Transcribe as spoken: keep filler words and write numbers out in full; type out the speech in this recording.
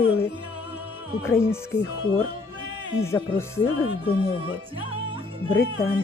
Український хор і запросили до нього британців.